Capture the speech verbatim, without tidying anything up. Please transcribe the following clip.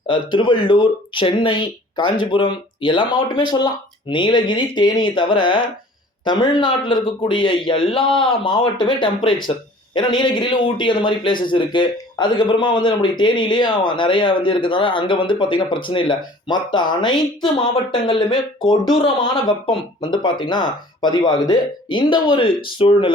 திருவள்ளூர், சென்னை, காஞ்சிபுரம் எல்லா மாவட்டமே சொல்லலாம். நீலகிரி, தேனியை தவிர தமிழ்நாட்டில் இருக்கக்கூடிய எல்லா மாவட்டமே டெம்பரேச்சர். ஏன்னா நீலகிரியில் ஊட்டி அந்த மாதிரி பிளேசஸ் இருக்குது. அதுக்கப்புறமா வந்து நம்முடைய தேனியிலேயே நிறைய வந்து இருக்கிறதுனால அங்கே வந்து பார்த்தீங்கன்னா பிரச்சனை இல்லை. மற்ற அனைத்து மாவட்டங்கள்லுமே கொடூரமான வெப்பம் வந்து பார்த்தீங்கன்னா பதிவாகுது. இந்த ஒரு சூழ்நிலை.